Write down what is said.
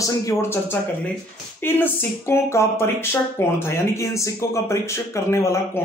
प्रश्न की ओर चर्चा कर ले। इन सिक्कों का परीक्षक कौन था, यानी कि इन सिक्कों का परीक्षक करने वाला कौन?